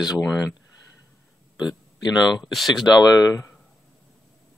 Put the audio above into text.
One, but you know, it's $6.